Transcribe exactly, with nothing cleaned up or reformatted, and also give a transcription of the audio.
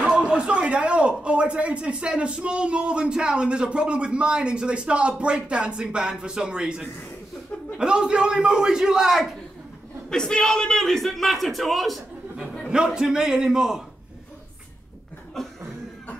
Oh, oh sorry, Dad. Oh, oh, it's, it's, it's set in a small northern town and there's a problem with mining, so they start a breakdancing band for some reason. Are those the only movies you like? It's the only movies that matter to us. Not to me anymore.